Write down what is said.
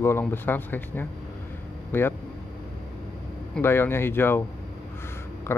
Tergolong besar size-nya. Lihat, dialnya hijau.